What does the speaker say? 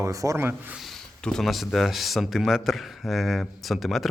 Форми. Тут у нас іде сантиметр.